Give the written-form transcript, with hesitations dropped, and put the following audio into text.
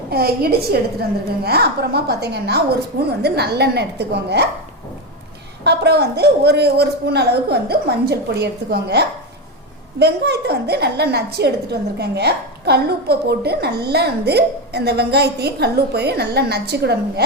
இடித்து எடுத்துகிட்டு வந்துருக்குங்க. அப்புறமா பார்த்தீங்கன்னா ஒரு ஸ்பூன் வந்து நல்லெண்ணெய் எடுத்துக்கோங்க. அப்புறம் வந்து ஒரு ஸ்பூன் அளவுக்கு வந்து மஞ்சள் பொடி எடுத்துக்கோங்க. வெங்காயத்தை வந்து நல்லா நச்சு எடுத்துகிட்டு வந்திருக்கேங்க. கல்லுப்பை போட்டு நல்லா வந்து அந்த வெங்காயத்தையும் கல்லுப்பையும் நல்லா நச்சுக்கிடணுங்க.